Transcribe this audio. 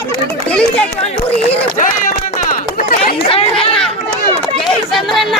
Telugu Desam. Jai Chandranna. Jai Chandranna.